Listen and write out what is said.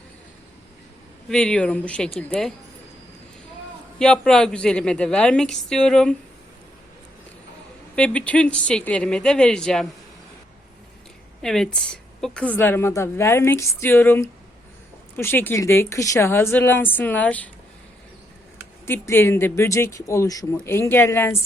Veriyorum bu şekilde. Yaprağı güzelime de vermek istiyorum. Ve bütün çiçeklerime de vereceğim. Evet, bu kızlarıma da vermek istiyorum. Bu şekilde kışa hazırlansınlar. Diplerinde böcek oluşumu engellensin.